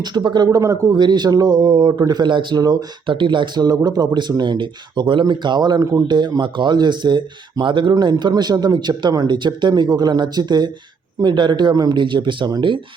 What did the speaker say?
చుట్టుపక్కల కూడా మనకు వేరియేషన్లో 25 ల్యాక్స్లలో, 30 ల్యాక్స్లలో కూడా ప్రాపర్టీస్ ఉన్నాయండి. ఒకవేళ మీకు కావాలనుకుంటే మాకు కాల్ చేస్తే మా దగ్గర ఉన్న ఇన్ఫర్మేషన్ అంతా మీకు చెప్తామండి. చెప్తే మీకు ఒకవేళ నచ్చితే మీరు డైరెక్ట్గా మేము డీల్ చేపిస్తామండి.